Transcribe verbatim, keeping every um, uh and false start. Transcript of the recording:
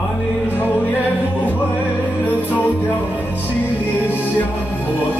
你头也不回的走掉，心里想我。